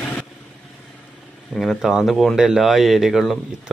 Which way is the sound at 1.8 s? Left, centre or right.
Centre.